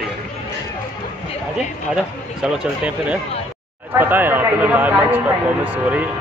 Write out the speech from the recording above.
आजा आजा, चलो चलते हैं फिर। पता है यहाँ पे ना लाइव मंच परफॉर्मेंस हो रही।